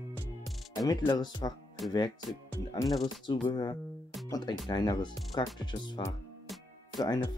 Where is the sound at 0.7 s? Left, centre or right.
Centre.